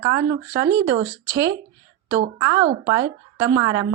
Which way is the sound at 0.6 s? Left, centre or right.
Right.